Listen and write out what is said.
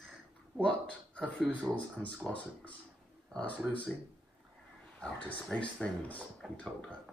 What are foozles and squassicks? Asked Lucy. Outer space things, he told her.